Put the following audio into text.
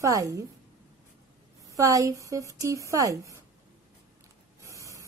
5, 555.